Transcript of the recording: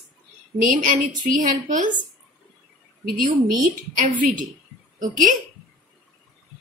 Name any three helpers with you meet every day. Okay.